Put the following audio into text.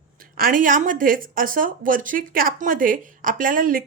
आणि यामध्येच असं वरची कॅपमध्ये आपल्याला.